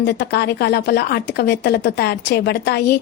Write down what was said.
సంబంధిత కార్యకలాపాలు ఆర్థికవేత్తలతో తయారు చేయబడతాయి.